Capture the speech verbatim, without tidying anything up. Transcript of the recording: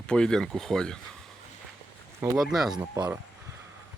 Поєдинку ходять. Ну, ладнезна пара.